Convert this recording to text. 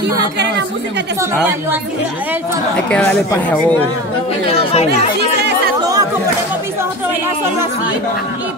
Dijo que era la música que solo bailó así. Hay que darle paja a vos. Sí se desató, como le hemos visto a otro bailar solo así. Y